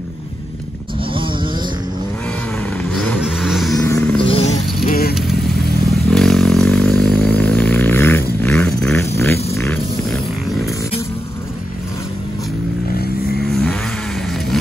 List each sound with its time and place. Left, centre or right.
1.1 s vehicle: centre
2.8 s vehicle: centre
3.7 s vehicle: centre
4.2 s a sound: left
4.8 s vehicle: left
5.9 s a sound: centre
13.5 s vehicle: centre